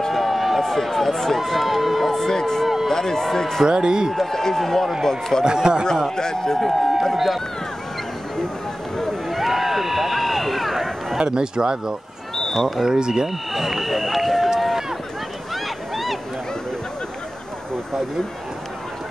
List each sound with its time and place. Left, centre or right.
0.1 s run: centre
0.7 s speech: centre
2.1 s speech: centre
3.6 s speech: right
4.1 s a man's voice: centre
5.4 s speech: right
6.0 s a man's voice: centre
6.6 s speech: centre
9.3 s run: centre
11.1 s speech: right
12.4 s a sound: centre
12.8 s speech: right
13.5 s run: centre
15.5 s boat: centre